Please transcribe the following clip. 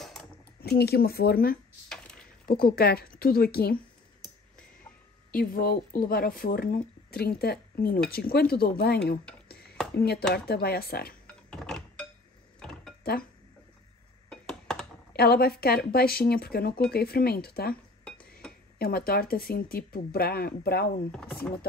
Tenho aqui uma forma, vou colocar tudo aqui e vou levar ao forno 30 minutos. Enquanto dou banho, a minha torta vai assar, tá? Ela vai ficar baixinha porque eu não coloquei fermento, tá? É uma torta assim tipo brown, assim uma torta.